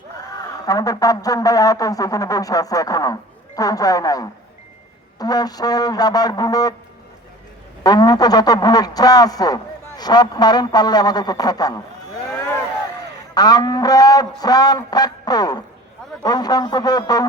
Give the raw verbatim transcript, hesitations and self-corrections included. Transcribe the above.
আমাদের পাঁচজন ভাই আহত হয়েছে, এখানে বসে আছে, এখনো কেউ যায় নাই। Tear shell, rubber bullet, এমনিতে যত বুলেট যা আছে সব মারেন, পারলে আমাদেরকে ঠেকান। আমরা জান থাকতে এইখান থেকে।